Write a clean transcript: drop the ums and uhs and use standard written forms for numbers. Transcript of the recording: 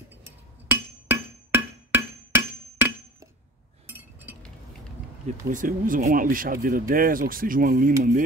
Depois você usa uma lixadeira dessa, ou que seja uma lima mesmo.